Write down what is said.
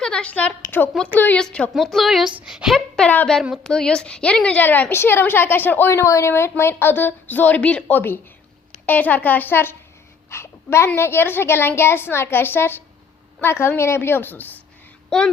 Arkadaşlar, çok mutluyuz, çok mutluyuz. Hep beraber mutluyuz. Yeni güncellemem işe yaramış arkadaşlar. Oyunumu oynamayı unutmayın. Adı Zor Bir Obby. Evet arkadaşlar. Benle yarışa gelen gelsin arkadaşlar. Bakalım yenebiliyor musunuz? 10.